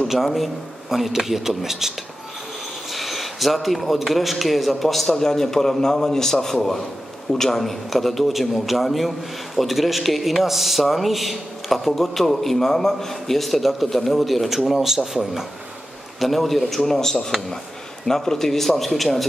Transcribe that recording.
U džamiji, on je tehijetul mesdžid. Zatim od greške je zapostavljanje, poravnavanje safova u džamiji. Kada dođemo u džamiju, od greške i nas samih, a pogotovo imama, jeste dakle da ne vodi računa o safovima. Da ne vodi računa o safovima. Naprotiv, islamski učenjaci